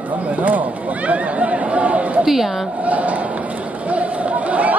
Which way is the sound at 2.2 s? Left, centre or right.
Centre.